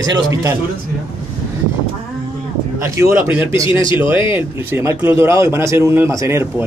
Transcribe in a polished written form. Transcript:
Es el hospital. Aquí hubo la primera piscina en Siloé, se llama el Club Dorado, y van a hacer un almacén ERPO.